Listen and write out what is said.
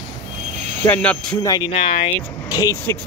Setting up 299, K6.